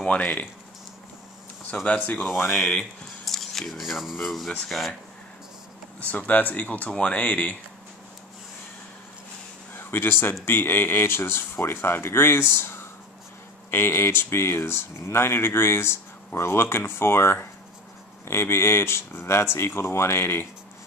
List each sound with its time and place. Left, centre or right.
0.0 s speech: centre
1.9 s speech: left
2.8 s speech: centre
5.9 s speech: left
9.8 s a man's voice: left